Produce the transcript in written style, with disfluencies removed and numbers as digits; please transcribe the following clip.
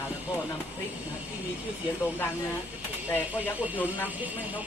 แล้วก็น้ำพริกนะที่มีชื่อเสียงโด่งดังนะ แต่ก็ยังอุดหนุนน้ำพริกแม่นก